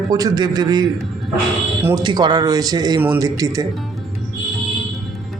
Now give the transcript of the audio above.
প্রচুর দেবদেবীর মূর্তি করা রয়েছে এই মন্দিরটিতে।